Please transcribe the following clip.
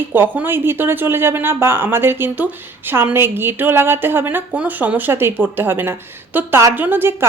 কখনোই ভিতরে চলে যাবে না বা আমাদের কিন্তু সামনে গেটও লাগাতে হবে না, কোনো সমস্যাতেই পড়তে হবে না। তো তার জন্য যে